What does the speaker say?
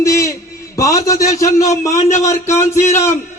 భారతదేశంలో మాన్యవర్ కాన్షీరామ్.